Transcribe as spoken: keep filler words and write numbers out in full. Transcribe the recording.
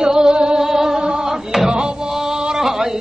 여보라.